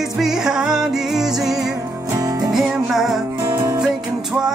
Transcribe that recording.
Behind his ear, and him not thinking twice.